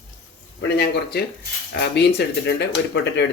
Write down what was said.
ഇവിടെ ഞാൻ കുറച്ച് ബീൻസ് എടുത്തിട്ടുണ്ട്, ഒരു പൊട്ടറ്റോ.